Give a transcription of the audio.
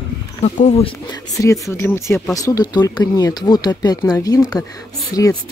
Какого средства для мытья посуды только нет. Вот опять новинка. Средство.